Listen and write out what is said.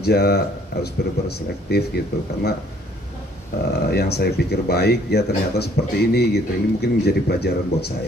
Harus benar-benar selektif gitu, karena yang saya pikir baik ya ternyata seperti ini gitu. Ini mungkin menjadi pelajaran buat saya.